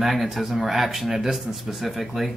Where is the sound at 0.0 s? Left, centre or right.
Centre.